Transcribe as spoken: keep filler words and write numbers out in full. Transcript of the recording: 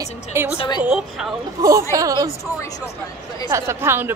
It was So it- four pounds. Four pounds. It's Tory shortbread, but it's good. That's a pound a